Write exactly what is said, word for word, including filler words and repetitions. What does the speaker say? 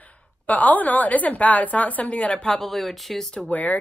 But all in all, it isn't bad. It's not something that I probably would choose to wear.